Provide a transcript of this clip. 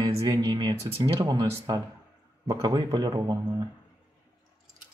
Звенья имеют сатинированную сталь, боковые — полированную.